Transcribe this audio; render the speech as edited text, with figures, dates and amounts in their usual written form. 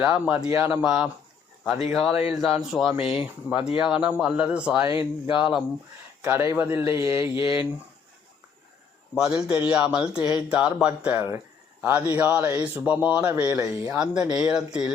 மதியானமா? அதிகாலையில்தான் சுவாமி. மதியானம் அல்லது சாயங்காலம் கடைவதில்லையே, ஏன்? பதில் தெரியாமல் திகைத்தார் பக்தர். அதிகாலை சுபமான வேளை. அந்த நேரத்தில்.